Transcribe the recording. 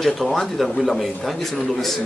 Progetto va avanti tranquillamente, anche se non dovessimo.